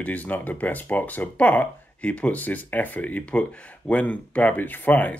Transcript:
He's not the best boxer, but he puts his effort. When Babic fights,